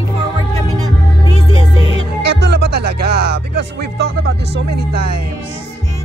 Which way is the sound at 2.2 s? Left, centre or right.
Right.